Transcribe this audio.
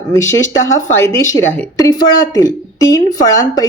विशेषतः फायदेशीर आहे. त्रिफळातील तीन फळांपैकी.